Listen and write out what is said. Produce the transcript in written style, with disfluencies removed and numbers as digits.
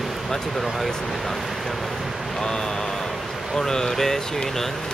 마치도록 하겠습니다. 저는 오늘의 시위는.